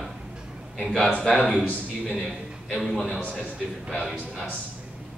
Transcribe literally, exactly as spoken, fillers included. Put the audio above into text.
And God's values, even if everyone else has different values than us.